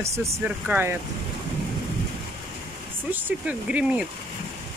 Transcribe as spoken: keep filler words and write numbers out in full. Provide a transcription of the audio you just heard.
Все сверкает. Слышите, как гремит?